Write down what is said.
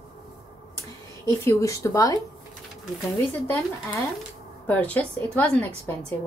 If you wish to buy, you can visit them and purchase. It wasn't expensive.